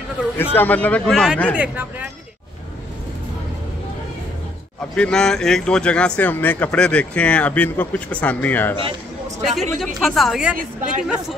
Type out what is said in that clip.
इसका मतलब है घुमाना है। देखना, ब्रांड नहीं देखना। अभी ना एक दो जगह से हमने कपड़े देखे हैं, अभी इनको कुछ पसंद नहीं आ रहा। लेकिन मुझे पसंद आ गया, लेकिन मैं।